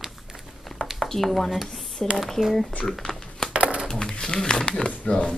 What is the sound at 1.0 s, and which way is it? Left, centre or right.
Speech, centre.